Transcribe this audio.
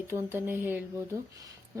ಅಂತಲೇ ಹೇಳ್ಬೋದು.